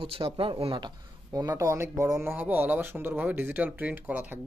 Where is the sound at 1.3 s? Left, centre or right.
Right.